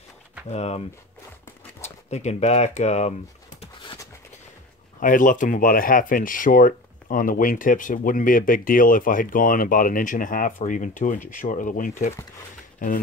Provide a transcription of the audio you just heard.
Thinking back, I had left them about a half inch short on the wingtips. It wouldn't be a big deal if I had gone about an inch and a half or even 2 inches short of the wingtip. And then